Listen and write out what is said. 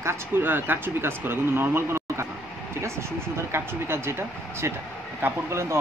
কারচুপি কাজ করা, কিন্তু নর্মাল কোনো কাজ না, ঠিক আছে? সুতার কারচুপি কাজ যেটা সেটা। কাপড়গুলো কিন্তু।